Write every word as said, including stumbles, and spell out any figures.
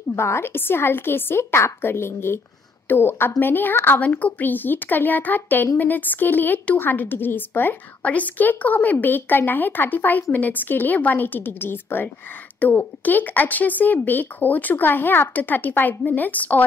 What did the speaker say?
बार इसे हल्के से टैप कर लेंगे। तो अब मैंने यहाँ ओवन को प्री हीट कर लिया था टेन मिनट्स के लिए two hundred degrees पर और इस केक को हमें बेक करना है thirty five minutes के लिए one eighty degrees पर। तो केक अच्छे से बेक हो चुका है after thirty five minutes और।